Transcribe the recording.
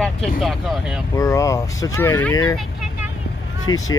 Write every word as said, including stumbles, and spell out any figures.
TikTok, huh, Ham? We're all situated here. T C.